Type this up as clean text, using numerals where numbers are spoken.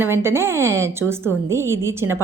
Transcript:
వెంటనే చూస్తూ ఉంది. ఇది చిన్న.